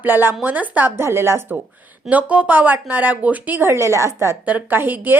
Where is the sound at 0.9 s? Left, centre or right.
Right.